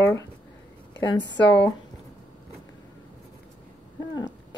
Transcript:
Can sew.